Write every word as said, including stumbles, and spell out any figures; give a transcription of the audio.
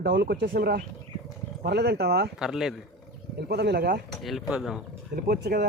డౌన్కి వచ్చేసాం రా. పర్లేదంటావా? పర్లేదు. వెళ్ళిపోదాం ఇలాగా? వెళ్ళిపోదాం. వెళ్ళిపోవచ్చు కదా.